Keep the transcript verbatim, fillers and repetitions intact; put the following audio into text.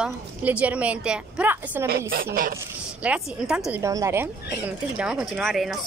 Leggermente, però sono bellissimi. Ragazzi, intanto dobbiamo andare, perché dobbiamo continuare il nostro.